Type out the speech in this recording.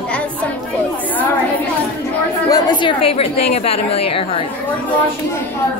Some quotes. What was your favorite thing about Amelia Earhart?